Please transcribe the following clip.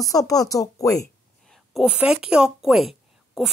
Support ọkọ ẹ̀, kò fẹ́ kí ọkọ ẹ̀.